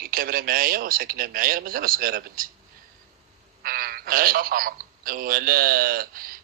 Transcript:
كابره معايا وساكنه معايا، مازال صغيرة بنتي. شحال في عمرك؟ وعلى.